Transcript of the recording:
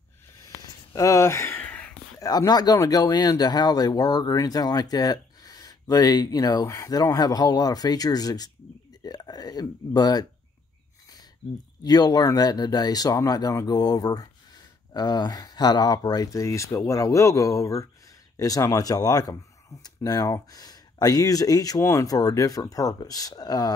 I'm not going to go into how they work or anything like that. They, you know, they don't have a whole lot of features, but you'll learn that in a day, so I'm not going to go over how to operate these. But what I will go over is how much I like them. Now, I use each one for a different purpose.